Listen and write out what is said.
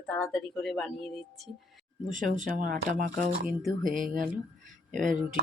তাড়াতাড়ি করে বানিয়ে দিচ্ছি। বসে বসে আমার আটা মাখাও কিন্তু হয়ে গেল। এবার রুটি।